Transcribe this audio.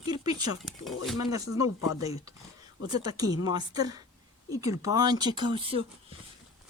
Кирпича. Ой, в мене ж знов падають. Оце такий мастер. І тюльпанчика ось.